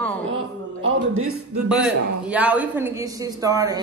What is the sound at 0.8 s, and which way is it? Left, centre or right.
Speech, right.